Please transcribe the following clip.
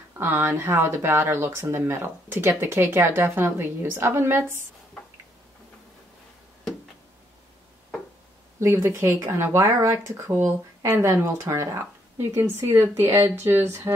on how the batter looks in the middle. To get the cake out, definitely use oven mitts. Leave the cake on a wire rack to cool, and then we'll turn it out. You can see that the edges